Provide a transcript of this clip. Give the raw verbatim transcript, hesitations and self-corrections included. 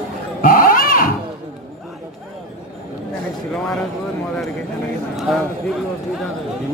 ఆ!